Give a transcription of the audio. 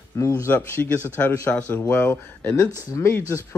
Moves up. She gets a title shots as well. And this, to me, just